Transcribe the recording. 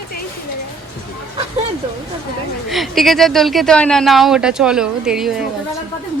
ঠিক আছে, আর দোল খেতে হয় না, নাও ওটা, চলো দেরি হয়ে গেছে।